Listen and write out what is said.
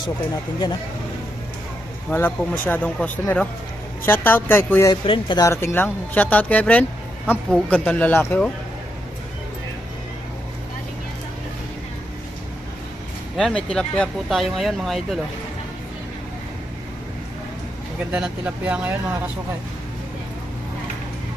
Sukay natin dyan, ha. Wala po masyadong customer, oh. Shout out kay Kuya Efren, kadarating lang. Shout out Kuya Efren. Ang po, gandang lalaki, oh. Yan, may tilapia po tayo ngayon, mga idol, oh. Ang ganda ng tilapia ngayon, mga kasukay.